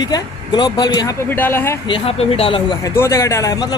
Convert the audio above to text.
ठीक है। Globe bulb यहाँ पे भी डाला है, यहाँ पे भी डाला हुआ है, दो जगह डाला है। मतलब।